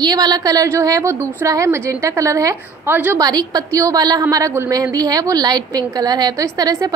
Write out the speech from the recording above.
ये वाला कलर जो है वो दूसरा है, मजेंटा कलर है, और जो बारीक पत्तियों वाला हमारा गुलमेहंदी है वो light pink colour है। तो इस तरह से